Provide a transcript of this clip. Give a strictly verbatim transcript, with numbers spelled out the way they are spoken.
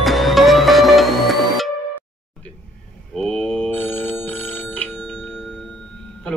ఓ.